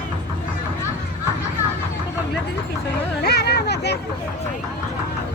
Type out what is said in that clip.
না না না, দেখ।